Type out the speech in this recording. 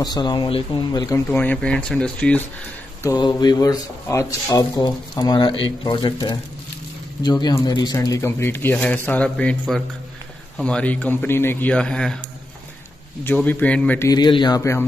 अस्सलाम वालेकुम, welcome to I Paints Industries। तो व्यूअर्स, आज आपको हमारा एक प्रोजेक्ट है जो कि हमने रिसेंटली कंप्लीट किया है। सारा पेंट वर्क हमारी कंपनी ने किया है। जो भी पेंट मटेरियल यहाँ पे हम।